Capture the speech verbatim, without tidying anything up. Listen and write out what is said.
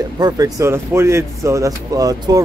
Perfect. So that's forty-eight. So that's uh, twelve.